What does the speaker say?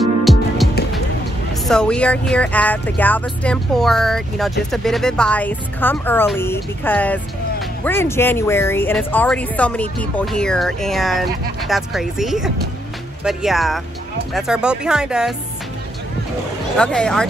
So we are here at the Galveston port. You know, just a bit of advice, come early because we're in January and it's already so many people here and that's crazy. But yeah, that's our boat behind us. Okay, our